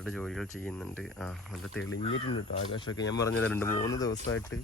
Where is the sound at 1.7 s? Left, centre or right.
Left.